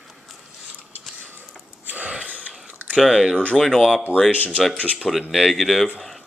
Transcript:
Okay, there's really no operations. I've just put a negative.